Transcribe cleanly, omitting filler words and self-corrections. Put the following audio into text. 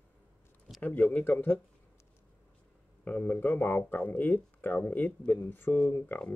Áp dụng cái công thức. Mình có 1 cộng x cộng x bình phương cộng.